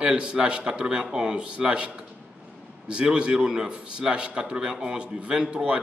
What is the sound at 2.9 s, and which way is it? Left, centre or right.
A man's voice, centre.